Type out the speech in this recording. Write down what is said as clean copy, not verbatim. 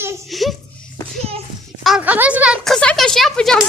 Arkadaşlar, kısa köşe yapacağım.